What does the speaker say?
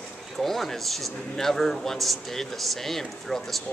going is she's never once stayed the same throughout this whole.